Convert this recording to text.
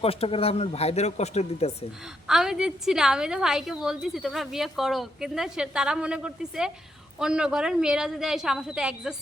কষ্ট করে আপনার ভাইদেরও কষ্ট দিতেছে। আমি দিচ্ছি না, আমি তো ভাইকে বলতেছি তোমরা বিয়ে করো, কিন্তু তারা মনে করতেছে অন্য ঘরের মেয়েরা যদি এসে আমার সাথে অ্যাডজাস্ট।